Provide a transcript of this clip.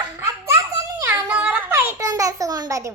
അച്ചാച്ചന് ഞാൻ ഉറപ്പായിട്ടും ഡ്രസ് കൊണ്ടുവരും.